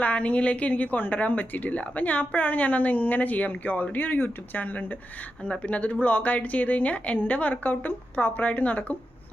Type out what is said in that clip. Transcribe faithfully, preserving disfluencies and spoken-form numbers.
പ്ലാനിങ്ങിലേക്ക് എനിക്ക് കൊണ്ടുവരാൻ പറ്റിയിട്ടില്ല. അപ്പം ഞാൻ അപ്പോഴാണ് ഞാനന്ന് ഇങ്ങനെ ചെയ്യാം, എനിക്ക് ഓൾറെഡി ഒരു യൂട്യൂബ് ചാനലുണ്ട്, എന്നാൽ പിന്നെ അതൊരു വ്ളോഗായിട്ട് ചെയ്ത് കഴിഞ്ഞാൽ എന്റെ വർക്കൗട്ടും പ്രോപ്പറായിട്ട് നടക്കും.